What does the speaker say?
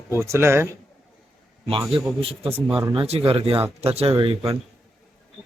पोचलंय. मागे बघू शकतास, मरणाची गर्दी आहे आत्ताच्या वेळी पण.